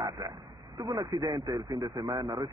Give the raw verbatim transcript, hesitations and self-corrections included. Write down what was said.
Tuve un accidente el fin de semana.